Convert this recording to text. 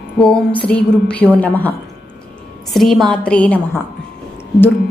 ఓం శ్రీ గురుభ్యో నమః. శ్రీమాత్రే నమః.